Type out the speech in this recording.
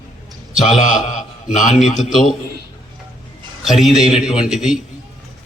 చాలా నాణ్యతతో ఖరీదైనటువంటిది.